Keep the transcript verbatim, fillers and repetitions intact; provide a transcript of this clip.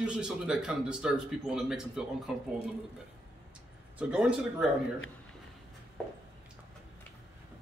Usually something that kind of disturbs people and it makes them feel uncomfortable in the movement. So going to the ground here.